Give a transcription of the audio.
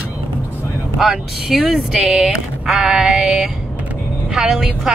On Tuesday, I had to leave class.